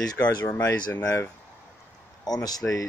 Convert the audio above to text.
These guys are amazing. They've honestly